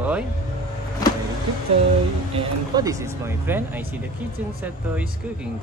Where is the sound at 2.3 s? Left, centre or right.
Centre.